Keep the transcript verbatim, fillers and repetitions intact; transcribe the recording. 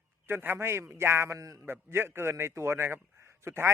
จนทำให้ยามันแบบเยอะเกินในตัวนะครับ สุดท้าย